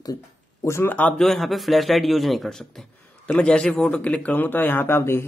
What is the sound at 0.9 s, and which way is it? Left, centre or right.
Speech, left.